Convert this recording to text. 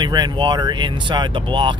Ran water inside the block.